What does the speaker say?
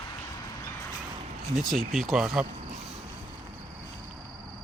อันนี้4 ปีกว่าครับ